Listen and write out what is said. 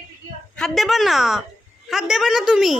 হাত দেবা না, হাত দেবা না তুমি।